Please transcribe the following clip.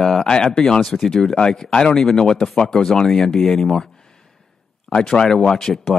I'd be honest with you, dude. Like, I don't even know what the fuck goes on in the NBA anymore. I try to watch it, but.